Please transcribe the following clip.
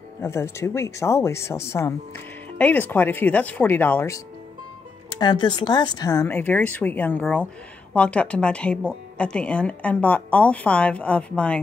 of those 2 weeks. I always sell some. 8 is quite a few. That's $40. And this last time, a very sweet young girl walked up to my table at the end and bought all 5 of my